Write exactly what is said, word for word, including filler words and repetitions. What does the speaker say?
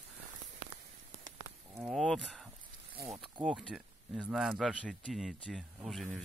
Вот, вот когти. Не знаю, дальше идти, не идти. Ружья не взял.